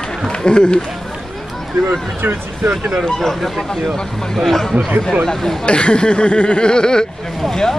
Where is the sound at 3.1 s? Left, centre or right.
Centre.